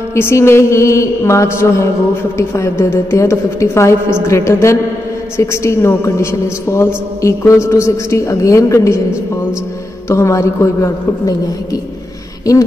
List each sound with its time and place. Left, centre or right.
0.1 s a woman's voice: left
10.0 s a woman's voice: left